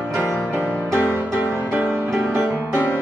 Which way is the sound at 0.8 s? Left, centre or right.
Right.